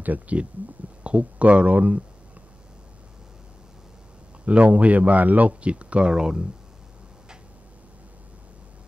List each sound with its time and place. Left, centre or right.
0.0 s speech: right
4.5 s speech: right
6.0 s speech: right